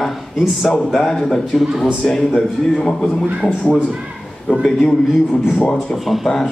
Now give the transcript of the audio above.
Em saudade daquilo que você ainda vive, é uma coisa muito confusa. Eu peguei o livro de fotos, que é fantástico.